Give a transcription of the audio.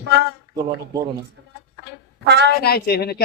অনেক বড় না।